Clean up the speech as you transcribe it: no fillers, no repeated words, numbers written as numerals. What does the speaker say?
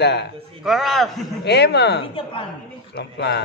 Keras. Memang. Pelan-pelan.